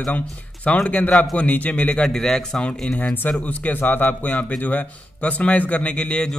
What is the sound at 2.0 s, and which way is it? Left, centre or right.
A man's voice, centre.